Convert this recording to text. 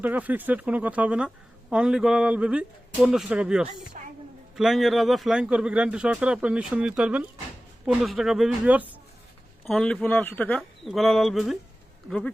টাকা fixed rate, কোনো কথা হবে না। অনলি গলা লাল বেবি 1500 টাকা ভিউয়ার্স। ফ্লাইং এর রাজা, ফ্লাইং করবে গ্যারান্টি সহকারে, আপনার নিঃসন্দেহে নিতে পারবেন। 1500 টাকা baby viewers, only 1500 টাকা গলা লাল বেবি। রফিক।